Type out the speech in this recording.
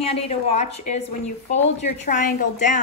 Handy to watch is when you fold your triangle down.